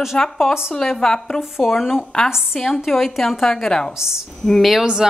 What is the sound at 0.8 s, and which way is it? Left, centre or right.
A woman's voice, centre.